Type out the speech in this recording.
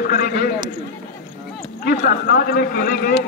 करेंगे, किस अंदाज में खेलेंगे।